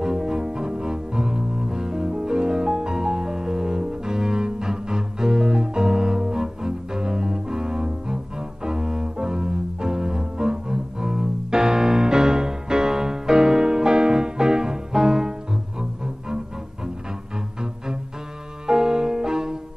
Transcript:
(no speech)